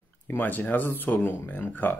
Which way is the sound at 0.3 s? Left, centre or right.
Left.